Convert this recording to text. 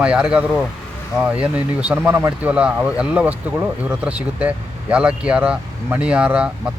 ಯಾರಿಗಾದರೂ ಏನು ನೀವು ಸನ್ಮಾನ ಮಾಡ್ತೀವಲ್ಲ, ಅವು ಎಲ್ಲ ವಸ್ತುಗಳು ಇವ್ರ ಹತ್ರ ಸಿಗುತ್ತೆ. ಏಲಕ್ಕಿ ಹಾರ, ಮಣಿ ಹಾರ ಮತ್ತು.